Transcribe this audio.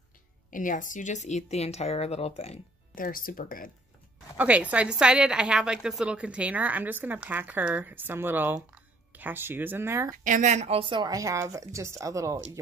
And yes, you just eat the entire little thing. They're super good. Okay, so I decided I have like this little container. I'm just gonna pack her some little cashews in there. And then also I have just a little